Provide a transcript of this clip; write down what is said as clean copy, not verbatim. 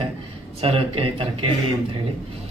Sir ಈ ಥರ ಕೇಳಿ ಅಂತ ಹೇಳಿ.